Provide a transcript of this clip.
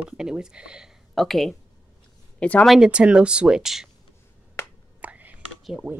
Anyways, okay. It's on my Nintendo Switch. Can't wait.